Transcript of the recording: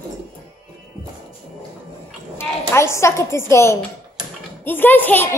I suck at this game. These guys hate me.